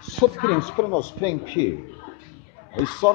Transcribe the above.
스프링, 스프링, 스프링필.